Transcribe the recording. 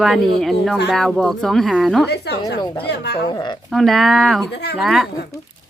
ว่านี่อันน้องดาวบอก25เนาะ เออน้องดาว25 น้องดาวละ